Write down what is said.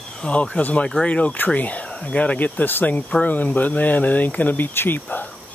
All because of my great oak tree. I gotta get this thing pruned, but man, it ain't gonna be cheap.